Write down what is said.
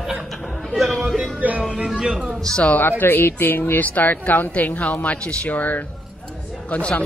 So after eating, you start counting how much is your consumption.